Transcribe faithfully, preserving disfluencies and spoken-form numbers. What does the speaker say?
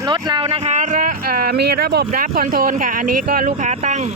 รถเรานะคะระเอ่อมีระบบ draft control ค่ะ อันนี้ก็ลูกค้าตั้ง